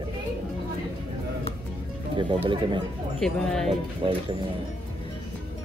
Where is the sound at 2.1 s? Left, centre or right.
Centre.